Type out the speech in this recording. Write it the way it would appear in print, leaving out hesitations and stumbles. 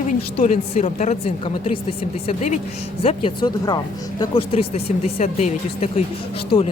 Штолін з сиром та родзинками 379 за 500 грам. Також 379 ось такий штолін.